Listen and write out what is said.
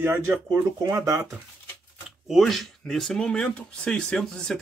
De acordo com a data. Hoje, nesse momento, 670.